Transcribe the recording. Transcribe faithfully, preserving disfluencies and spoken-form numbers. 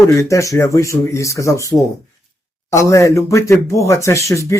Те, що я вийшов і сказав слово. Але любити Бога — це щось більше.